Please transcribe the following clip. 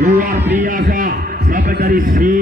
Luar biasa sampai dari.